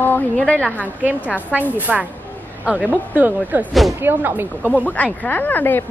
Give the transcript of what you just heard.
Hình như đây là hàng kem trà xanh thì phải. Ở cái bức tường với cửa sổ kia hôm nọ mình cũng có một bức ảnh khá là đẹp.